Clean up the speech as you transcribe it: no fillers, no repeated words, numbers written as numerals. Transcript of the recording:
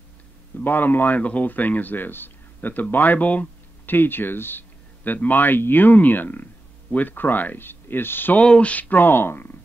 The bottom line of the whole thing is this, that the Bible teaches that my union with Christ is so strong.